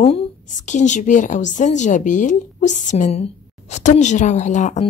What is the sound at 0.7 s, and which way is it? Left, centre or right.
A woman's voice, left.